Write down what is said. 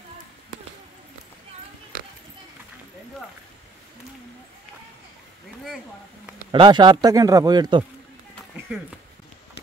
എടാ ഷർട്ടൊക്കെ ഉണ്ടോ, പോയി എടുത്തോ.